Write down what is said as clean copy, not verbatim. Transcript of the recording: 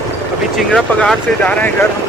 अभी चिंगरा पगार से जा रहे हैं घर हम।